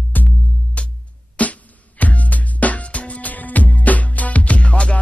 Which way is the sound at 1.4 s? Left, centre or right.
Left.